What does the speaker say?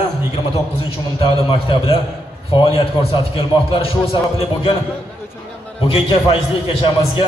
29-umumta'lim maktabida faoliyat ko'rsatib kelmoqdalar. Shu sababli bugungi fayzli kechamizga.